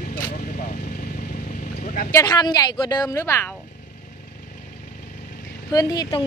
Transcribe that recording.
จะทำใหญ่กว่าเดิมหรือเปล่า พื้นที่ตรง